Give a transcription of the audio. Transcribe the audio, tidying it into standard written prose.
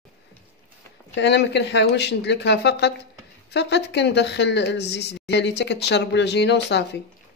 فأنا ما كنحاولش ندلكها، فقط كندخل الزيت ديالي حتى كتشرب العجينة وصافي.